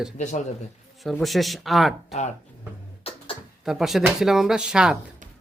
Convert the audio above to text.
দেশাল জাতের। সর্বশেষ 8। 8। তার পাশে দেখছিলাম আমরা 7।